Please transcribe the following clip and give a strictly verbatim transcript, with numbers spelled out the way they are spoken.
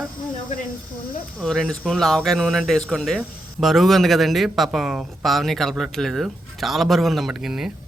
ఒక రెండు స్పూన్లు. ఓ రెండు స్పూన్లు ఆవకాయ నూనె అంటే వేసుకోండి. బరువుగా ఉంది కదండి, పాపం పావని కలపట్లేదు, చాలా బరువు ఉందన్నమాట గిన్నె.